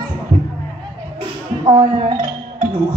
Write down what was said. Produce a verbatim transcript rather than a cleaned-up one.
โอ้ย หนู